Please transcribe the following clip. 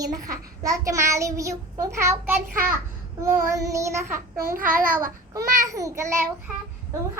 นี้นะคะ เราจะมารีวิวรองเท้ากันค่ะวันนี้นะคะรองเท้าเราอะก็มาถึงกันแล้วค่ะรองเท้า